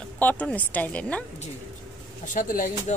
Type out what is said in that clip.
Cotton স্টাইলের না? জি, আর সাথে লেগিংস।